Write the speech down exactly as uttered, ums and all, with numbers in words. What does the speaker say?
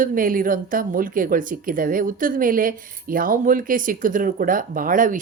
ಮೇಲಿರುವಂಥ ಮೂಲಿಕೆಗಳು ಸಿಕ್ಕಿದ್ದಾವೆ. ಹುತ್ತದ ಮೇಲೆ ಯಾವ ಮೂಲಿಕೆ ಸಿಕ್ಕಿದ್ರೂ ಕೂಡ ಭಾಳ.